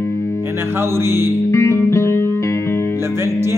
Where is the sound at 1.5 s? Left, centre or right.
Left.